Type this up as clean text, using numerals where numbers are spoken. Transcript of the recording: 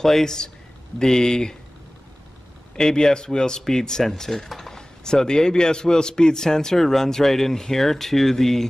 Place the ABS wheel speed sensor. So the ABS wheel speed sensor runs right in here to the